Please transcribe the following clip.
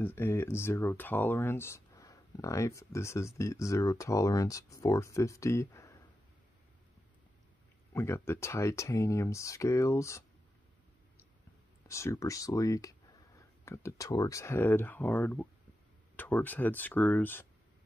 Is a Zero Tolerance knife. This is the Zero Tolerance 450. We got the titanium scales, super sleek. Got the Torx head, hard Torx head screws.